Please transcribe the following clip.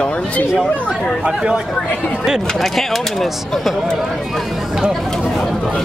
I feel like... Dude, I can't open this.